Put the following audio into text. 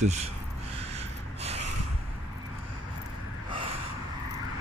Dus.